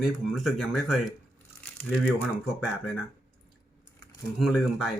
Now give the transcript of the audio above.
นี่ผมรู้สึกยังไม่เคย รีวิวขนมถั่วแปบเลยนะ ผมคงลืมไป